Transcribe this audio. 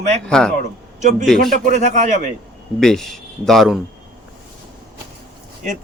একদম নরম, 24 ঘন্টা পরে থাকা যাবে। বেশ দারুণ।